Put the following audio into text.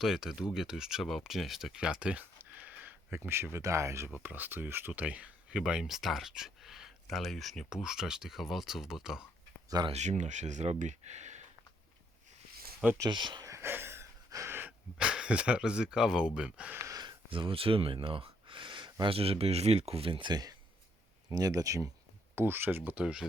Tutaj te długie to już trzeba obcinać te kwiaty. Tak mi się wydaje, że po prostu już tutaj chyba im starczy. Dalej już nie puszczać tych owoców, bo to zaraz zimno się zrobi. Chociaż zaryzykowałbym. Zobaczymy, no. Ważne, żeby już wilków więcej nie dać im puszczać, bo to już jest.